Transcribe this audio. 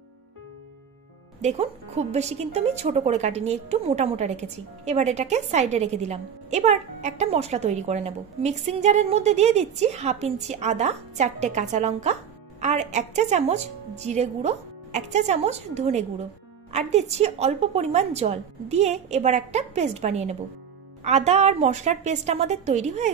দেখুন, খুব বেশি কিন্তু আমি ছোট করে কাটিনি, একটু মোটা মোটা রেখেছি। এবার এটাকে সাইডে রেখে দিলাম। এবার একটা মশলা তৈরি করে নেব। মিক্সিং জারের মধ্যে দিয়ে দিচ্ছি হাফ ইঞ্চি আদা, 4টে কাঁচা লঙ্কা আর 1 চা চামচ জিরে গুঁড়ো, 1 চা চামচ ধনে গুঁড়ো, আর দিচ্ছি অল্প পরিমাণ জল। দিয়ে এবার একটা পেস্ট বানিয়ে নেব। আদা আর মশলার পেস্ট আমাদের তৈরি হয়ে।